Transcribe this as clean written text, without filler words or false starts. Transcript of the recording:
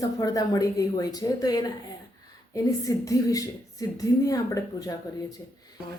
સફળતા મળી ગઈ હોય છે, તો એની સિદ્ધિ વિશે, સિદ્ધિની આપણે પૂજા કરીએ છીએ.